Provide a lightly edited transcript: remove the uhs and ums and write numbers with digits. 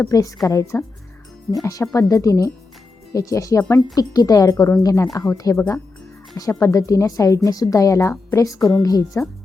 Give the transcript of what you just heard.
Press करायचं आणि अशा पद्धतीने याची अशी आपण टिक्की तयार करून घेणार आहोत. हे बघा, अशा पद्धतीने साईडने सुद्धा याला प्रेस करून घ्यायचं.